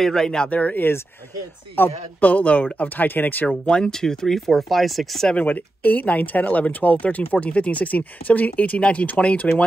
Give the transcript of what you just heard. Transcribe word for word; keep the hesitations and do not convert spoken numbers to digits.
Right now, there is I can't see, a Dad. boatload of Titanics here. one, two, three, four, five, six, seven, what, eight, nine, ten, eleven, twelve, thirteen, fourteen, fifteen, sixteen, seventeen, eighteen, nineteen, twenty, twenty-one.